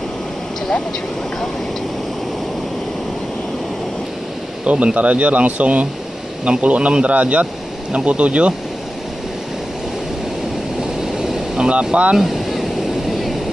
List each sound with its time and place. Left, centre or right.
4.6 s speech: right
11.1 s vehicle: centre
11.9 s speech: right
12.2 s a sound: centre